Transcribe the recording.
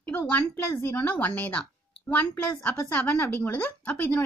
இப்போ 1 ப்ளஸ் 0னா ஒன்னே தான். 1 ப்ளஸ் அப்போ 7 அப்படிங்கும்பொழுது அப்போ இதனோட